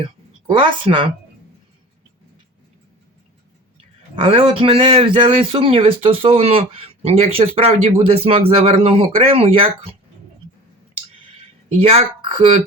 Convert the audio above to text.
Класна. Але от мене взяли сумніви стосовно, якщо справді буде смак заварного крему, як.